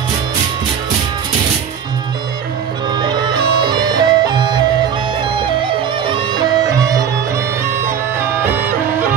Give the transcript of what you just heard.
(no speech)